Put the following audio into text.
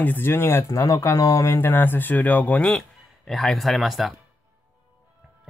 本日12月7日のメンテナンス終了後に配布されました。